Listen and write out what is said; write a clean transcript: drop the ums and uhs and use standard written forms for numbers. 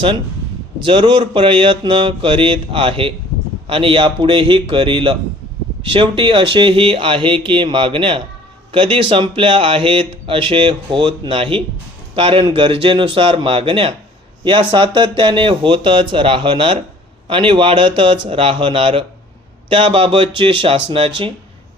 जरूर प्रयत्न करीत आहे आणि यापुढेही करील. शेवटी असेही आहे की मागण्या कधी संपल्या आहेत असे होत नाही, कारण गरजेनुसार मागण्या या सातत्याने होतच राहणार आणि वाढतच राहणार. त्याबाबतची शासनाची.